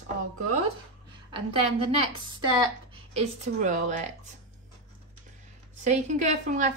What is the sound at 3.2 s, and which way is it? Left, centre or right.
Speech, right.